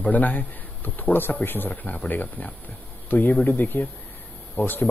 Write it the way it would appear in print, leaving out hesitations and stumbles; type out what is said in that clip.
बढ़ना है तो थोड़ा सा पेशेंस रखना पड़ेगा अपने आप पे। तो ये वीडियो देखिए और उसके